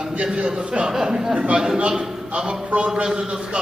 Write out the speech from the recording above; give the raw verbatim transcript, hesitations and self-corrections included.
And get you out of Scarborough. Because you're not, I'm a proud resident of Scarborough.